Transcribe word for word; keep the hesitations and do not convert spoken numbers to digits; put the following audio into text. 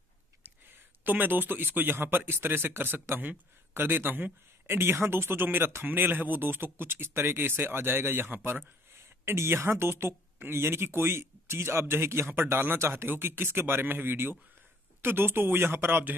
तो मैं दोस्तों इसको यहाँ पर इस तरह से कर सकता हूँ, कर देता हूँ। एंड यहाँ दोस्तों जो मेरा थंबनेल है वो दोस्तों कुछ इस तरीके से आ जाएगा यहाँ पर। एंड यहाँ दोस्तों यानी कि कोई चीज आप जो है कि यहाँ पर डालना चाहते हो कि किसके बारे में है वीडियो, तो दोस्तों वो यहाँ पर आप जो है।